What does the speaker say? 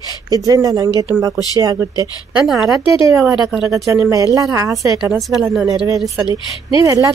ಇದರಿಂದ ನನಗೆ ತುಂಬ ಖುಷಿಯಾಗುತ್ತೆ. ನನ್ನ ಆರಾಧ್ಯ ದೈವವಾದ ಕೊರಗಜ್ಜ ನಿಮ್ಮ ಎಲ್ಲರ ಆಸೆ ಕನಸುಗಳನ್ನು ನೆರವೇರಿಸಲಿ. ನೀವೆಲ್ಲರೂ.